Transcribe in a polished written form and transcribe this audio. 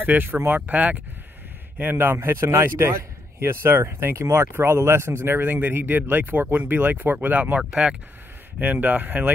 Fish for Mark Pack. And it's a nice day. Mark. Yes, sir. Thank you, Mark, for all the lessons and everything that he did. Lakefork wouldn't be Lakefork without Mark Pack. And